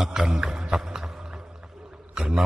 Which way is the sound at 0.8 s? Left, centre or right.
Centre.